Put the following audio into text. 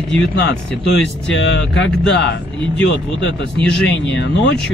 19. То есть, когда идет вот это снижение ночью,